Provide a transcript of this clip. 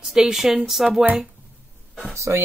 Station subway. So